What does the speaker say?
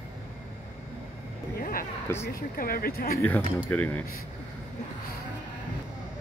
Yeah, maybe you should come every time. Yeah, no kidding, eh?